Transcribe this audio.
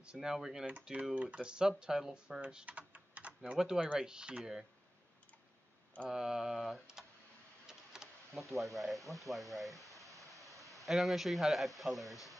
So now we're going to do the subtitle first. Now what do I write here? What do I write? What do I write? And I'm going to show you how to add colors.